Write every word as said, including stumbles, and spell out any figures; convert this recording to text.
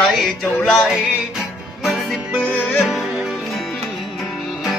เจ้าไหล มันสิปืน